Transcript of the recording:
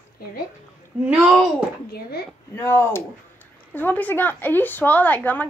Give it. No. Give it. No. There's one piece of gum. If you swallow that gum, I